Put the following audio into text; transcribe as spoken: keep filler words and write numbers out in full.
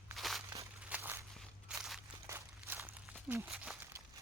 นี่